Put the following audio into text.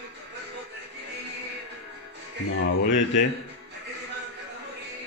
No, volete?